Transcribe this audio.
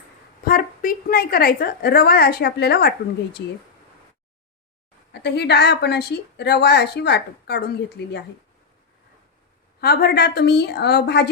फार पीठ नाही करायचं, रवाळ अशी आपल्याला वाटून घ्यायची आहे. आता ही डाळ आपण अशी रवाळ अशी काढून घेतलेली आहे. हा भरडा तुम्ही भाजी.